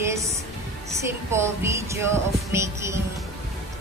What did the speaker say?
This simple video of making.